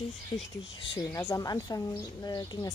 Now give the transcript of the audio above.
Richtig, richtig schön. Also am Anfang ging das